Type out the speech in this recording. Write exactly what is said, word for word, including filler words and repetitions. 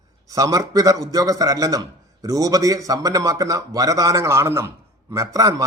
സമർപ്പിതർ ഉദ്യോഗസ്ഥരല്ലെന്നും രൂപതയെ സമ്പന്നമാക്കുന്ന വരദാനങ്ങളാണെന്നും മെത്രാൻമാർ.